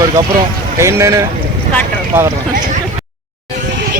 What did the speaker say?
அதுக்கப்புறம் என்னன்னு காட்டுறோம். பார்க்குறோம்.